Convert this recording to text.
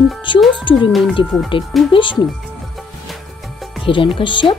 Chose to remain devoted to Vishnu. Hiranyakashyap